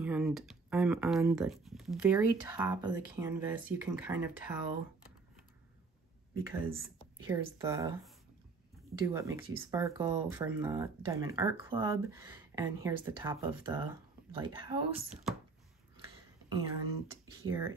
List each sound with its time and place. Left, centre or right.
0.0 s speech: centre
7.2 s speech: centre
9.0 s speech: centre
16.4 s speech: centre